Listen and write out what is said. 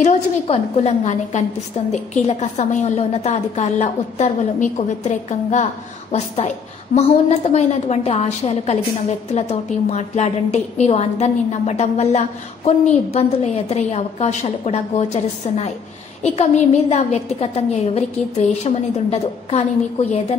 ఈరోజు మీకు అనుకూలంగానే కనిపిస్తుంది. కీలక సమయంలో ఉన్నతాధికారుల ఉత్తర్వులు మీకు వ్యతిరేకంగా వస్తాయి. మహోన్నతమైనటువంటి ఆశయాలు కలిగిన వ్యక్తులతోటి మాట్లాడండి. మీరు అందరినీ నమ్మటం వల్ల కొన్ని ఇబ్బందులు ఎదురయ్యే అవకాశాలు కూడా గోచరిస్తున్నాయి. ఇక మీ మీద వ్యక్తిగతంగా ఎవరికీ ద్వేషం అనేది ఉండదు. కానీ మీకు ఏదైనా